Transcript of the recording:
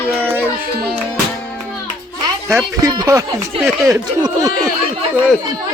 Ayushman. Happy birthday to.